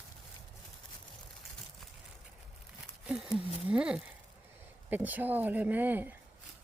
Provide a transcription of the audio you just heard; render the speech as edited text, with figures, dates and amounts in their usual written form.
เป็นช่อเลยแม่